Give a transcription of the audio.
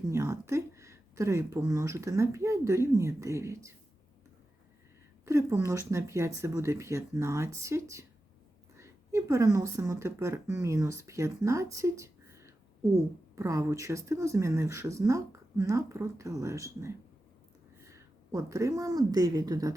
Відняти 3 помножити на 5 дорівнює 9. 3 помножити на 5 – це буде 15. І переносимо тепер мінус 15 у праву частину, змінивши знак на протилежний. Отримаємо 9 додати.